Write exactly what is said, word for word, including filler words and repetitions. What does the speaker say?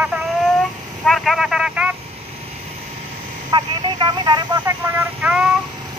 Seluruh warga masyarakat, pagi ini kami dari Polsek Mulyorejo.